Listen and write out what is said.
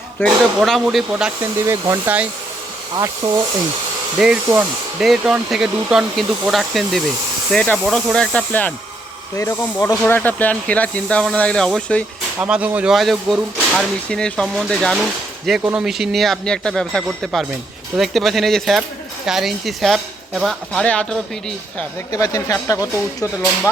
তো এটা তো মোটামুটি প্রোডাকশন দেবে ঘন্টায় 800, এই 1.5 টন, 1.5 টন থেকে 2 টন কিন্তু প্রোডাকশন দেবে। তো এটা বড় সড়ো একটা প্ল্যান্ট। তো এরকম বড় সড়ো একটা প্ল্যান্ট খোলার চিন্তা ভাবনা থাকলে অবশ্যই আমার সঙ্গে যোগাযোগ করুন আর মেশিনের সম্বন্ধে জানুন। যে কোনো মেশিন নিয়ে আপনি একটা ব্যবসা করতে পারবেন। তো দেখতে পাচ্ছেন এই যে স্যাপ, 4 ইঞ্চি স্যাপ এবং 18.5 ফিট স্যাপ। দেখতে পাচ্ছেন স্যাপটা কত উচ্চতা লম্বা।